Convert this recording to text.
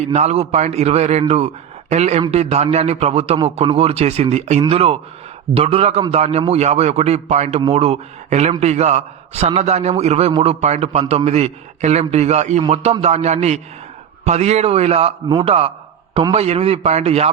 4.22 LMT ధాన్యాన్ని ప్రభుత్వము కొనుగోలు చేసింది. ఇందులో దొడ్డు రకం ధాన్యము 51.3 LMTగా, సన్నధాన్యము 23.19 LMTగా ఈ మొత్తం ధాన్యాన్ని 17,198.